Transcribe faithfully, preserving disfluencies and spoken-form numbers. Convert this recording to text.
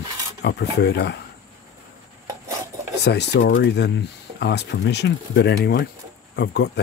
I prefer to say sorry than ask permission. But anyway, I've got that.